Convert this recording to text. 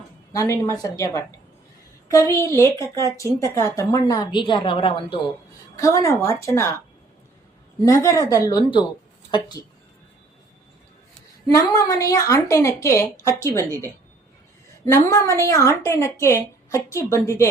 ನಾನು ನಿಮ್ಮ ಸಂಧ್ಯಾ ಭಟ್. ಕವಿ, ಲೇಖಕ, ಚಿಂತಕ ತಮ್ಮಣ್ಣ ಬೀಗಾರ್ ಅವರ ಒಂದು ಕವನ ವಾಚನ, ನಗರದಲ್ಲೊಂದು ಹಕ್ಕಿ. ನಮ್ಮ ಮನೆಯ ಆಂಟೆನಕ್ಕೆ ಹಕ್ಕಿ ಬಂದಿದೆ. ನಮ್ಮ ಮನೆಯ ಆಂಟೆನಕ್ಕೆ ಹಕ್ಕಿ ಬಂದಿದೆ.